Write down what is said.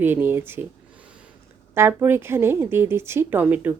ধুয়ে নিয়েছি। তারপর এখানে দিয়ে দিচ্ছি টমেটো।